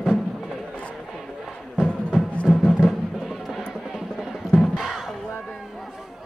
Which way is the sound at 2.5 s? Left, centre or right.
Centre.